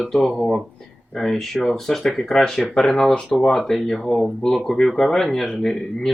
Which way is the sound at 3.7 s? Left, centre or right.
Centre.